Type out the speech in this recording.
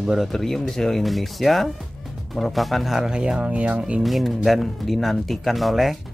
Laboratorium di seluruh Indonesia merupakan hal yang ingin dan dinantikan oleh